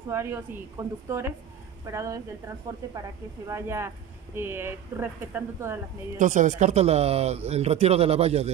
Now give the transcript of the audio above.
Usuarios y conductores, operadores del transporte, para que se vaya respetando todas las medidas. Entonces se descarta el retiro de la valla.